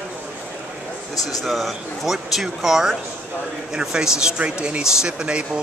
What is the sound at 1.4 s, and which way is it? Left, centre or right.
Speech, centre.